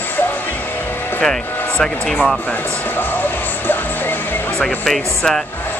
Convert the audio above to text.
Okay, second team offense. Looks like a base set.